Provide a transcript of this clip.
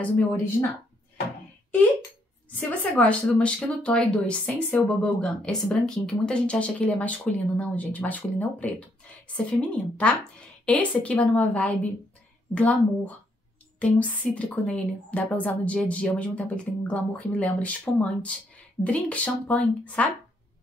O meu original. E se você gosta do Moschino Toy 2 sem ser o Bubblegum, esse branquinho que muita gente acha que ele é masculino. Não, gente, masculino é o preto. Esse é feminino, tá? Esse aqui vai numa vibe glamour. Tem um cítrico nele, dá pra usar no dia a dia. Ao mesmo tempo ele tem um glamour que me lembra espumante, drink, champanhe, sabe?